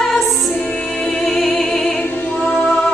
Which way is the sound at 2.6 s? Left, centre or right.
Left.